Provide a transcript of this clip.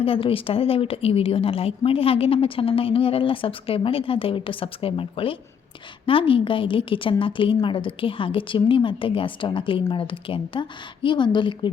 ಹಾಗಾದರೂ ಇಷ್ಟ ಆದರೆ ದಯವಿಟ್ಟು ಈ ವಿಡಿಯೋನ ಲೈಕ್ ಮಾಡಿ, ಹಾಗೆ ನಮ್ಮ ಚಾನಲ್ನ ಇನ್ನೂ ಯಾರೆಲ್ಲ ಸಬ್ಸ್ಕ್ರೈಬ್ ಮಾಡಿಲ್ಲ ದಯವಿಟ್ಟು ಸಬ್ಸ್ಕ್ರೈಬ್ ಮಾಡ್ಕೊಳ್ಳಿ. ನಾನೀಗ ಇಲ್ಲಿ ಕಿಚನ್ನ ಕ್ಲೀನ್ ಮಾಡೋದಕ್ಕೆ ಹಾಗೆ ಚಿಮ್ನಿ ಮತ್ತು ಗ್ಯಾಸ್ ಸ್ಟವ್ನ ಕ್ಲೀನ್ ಮಾಡೋದಕ್ಕೆ ಅಂತ ಈ ಒಂದು ಲಿಕ್ವಿಡ್.